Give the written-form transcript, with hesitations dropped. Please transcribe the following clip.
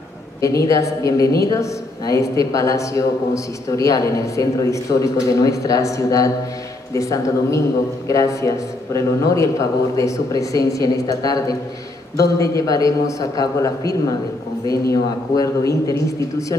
Bienvenidas, bienvenidos a este Palacio Consistorial en el centro histórico de nuestra ciudad de Santo Domingo. Gracias por el honor y el favor de su presencia en esta tarde, donde llevaremos a cabo la firma del convenio acuerdo interinstitucional.